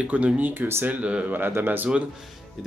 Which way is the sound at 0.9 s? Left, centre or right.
Right.